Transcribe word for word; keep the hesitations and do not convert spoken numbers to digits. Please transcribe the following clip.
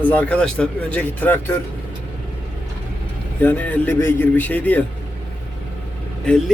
Arkadaşlar, önceki traktör yani elli beygir bir şeydi ya. elli.